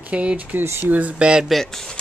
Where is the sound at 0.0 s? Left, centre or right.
Right.